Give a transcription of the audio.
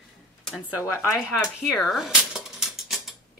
And so what I have here